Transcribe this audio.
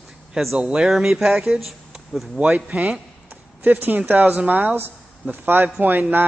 Has a Laramie package with white paint, 15,000 miles, and the 5.9